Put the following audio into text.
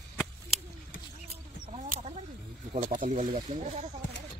পাতালি বালি আসলাম।